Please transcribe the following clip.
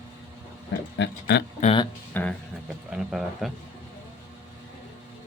Ano pala to?